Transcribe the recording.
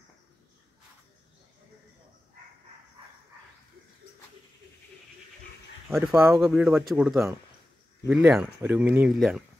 ആ ഒരു ഭാഗമൊക്കെ വീട് വച്ച് കൊടുത്തതാണ്. വില്ലയാണ്, ഒരു മിനി വില്ലയാണ്.